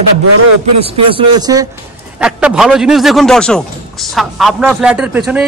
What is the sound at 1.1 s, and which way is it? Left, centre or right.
A man's voice, centre.